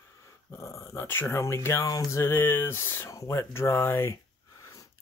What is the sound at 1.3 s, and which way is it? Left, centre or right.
Speech, left.